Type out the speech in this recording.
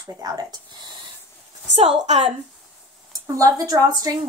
without it. So, love the drawstring.